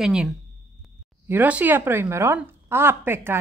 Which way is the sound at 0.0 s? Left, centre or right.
Centre.